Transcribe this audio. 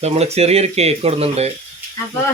നമ്മള് ചെറിയൊരു കേക്ക് കൊടുക്കുന്നുണ്ട്. അപ്പൊ.